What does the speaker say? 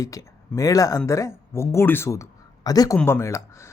ಮೇಳ ಅಂದರೆ ಒಗ್ಗೂಡಿಸುವುದು, ಅದೇ ಕುಂಭಮೇಳ.